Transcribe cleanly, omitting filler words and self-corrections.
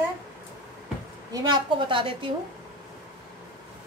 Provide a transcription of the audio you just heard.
ये मैं आपको बता देती हूँ।